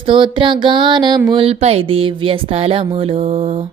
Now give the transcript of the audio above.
స్తోత్రగానముల్పై దివ్య స్థలములో.